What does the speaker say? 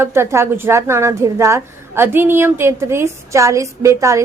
તથા ગુજરાત નાણાં ધીરધાર અધિનિયમ 33, 40, 42.